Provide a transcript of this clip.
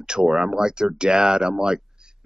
I'm like their dad. I'm like